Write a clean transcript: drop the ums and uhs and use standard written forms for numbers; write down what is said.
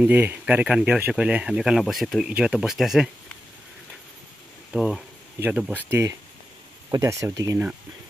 Gari khan bia hoise koile ami khan la bosti tu Ijoto bosti ase. To Ijoto bosti kote ase uthi kena.